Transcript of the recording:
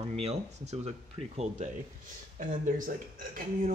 Meal, since it was a pretty cold day. And then there's like a communal